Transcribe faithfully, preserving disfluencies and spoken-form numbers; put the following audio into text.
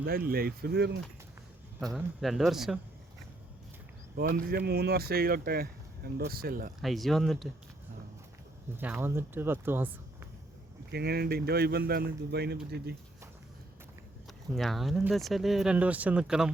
എന്താ ലൈഫ് തീർന്നു. അതാണ് രണ്ട് വർഷം. ഇപ്പൊ വന്നിട്ട് മൂന്ന് വർഷമായി തൊട്ടേ, രണ്ട് വർഷമല്ല. ഐജി വന്നിട്ട്, ഞാൻ വന്നിട്ട് പത്ത് മാസം. എനിക്ക് എങ്ങനെയുണ്ട്? എന്റെ വൈബ് എന്താണ് ദുബായിനെ പറ്റിയിട്ട്? ഞാനെന്താ വെച്ചാൽ രണ്ട് വർഷം നിൽക്കണം.